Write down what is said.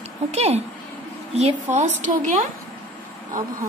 Okay, ये first हो गया। अब हम।